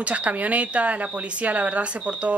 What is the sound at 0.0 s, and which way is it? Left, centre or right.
Speech, right.